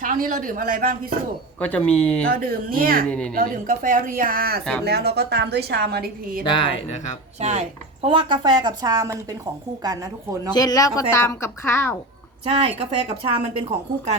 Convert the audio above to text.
เช้านี้เราดื่มอะไรบ้างพี่สุ ก็จะมี เราดื่มเนี่ย นี่ เราดื่มกาแฟเรียเสร็จแล้วเราก็ตามด้วยชามาดิพีช ได้นะครับ ใช่ เพราะว่ากาแฟกับชามันเป็นของคู่กันนะทุกคนเนาะ เสร็จแล้วก็ตามกับข้าว ใช่ กาแฟกับชามันเป็นของคู่กัน